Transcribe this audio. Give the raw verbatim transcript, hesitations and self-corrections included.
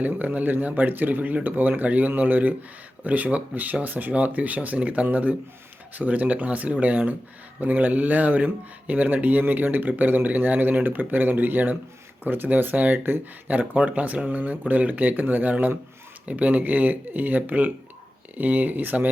നല്ലൊരു ഞാൻ പഠിച്ചൊരു ഫീൽഡിലോട്ട് പോകാൻ കഴിയുമെന്നുള്ളൊരു ഒരു ശുഭ വിശ്വാസം, ശുഭാപ്തി വിശ്വാസം എനിക്ക് തന്നത് സൂരജിന്റെ ക്ലാസ്സിലൂടെയാണ്. അപ്പോൾ നിങ്ങളെല്ലാവരും ഈ വരുന്ന ഡി എം ഇക്ക് വേണ്ടി പ്രിപ്പയർ ചെയ്തുകൊണ്ടിരിക്കുക. ഞാനിതിനു വേണ്ടി പ്രിപ്പയർ ചെയ്തുകൊണ്ടിരിക്കുകയാണ്. കുറച്ച് ദിവസമായിട്ട് ഞാൻ റെക്കോർഡ് ക്ലാസ്സുകളാണ് കൂടുതലായിട്ട് കേൾക്കുന്നത്. കാരണം ഇപ്പോൾ എനിക്ക് ഈ ഏപ്രിൽ ഈ ഈ സമയം.